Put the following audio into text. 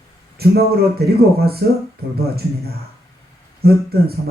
주막으로 데리고 가서 돌봐주니라. 어떤